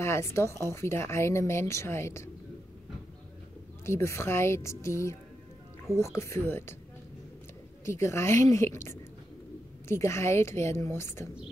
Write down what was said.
War es doch auch wieder eine Menschheit, die befreit, die hochgeführt, die gereinigt, die geheilt werden musste.